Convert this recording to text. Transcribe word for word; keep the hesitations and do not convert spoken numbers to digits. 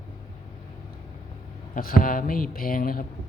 ราคาไม่แพงนะครับ